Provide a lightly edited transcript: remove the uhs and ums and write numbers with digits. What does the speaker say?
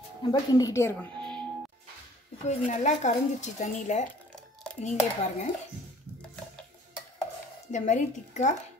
நம்ம கிண்டிக்கிட்டே இருக்கணும். இப்போ இது நல்லா கரைஞ்சிருச்சு தண்ணியில். நீங்களே பாருங்கள், இந்த மாதிரி திக்காக.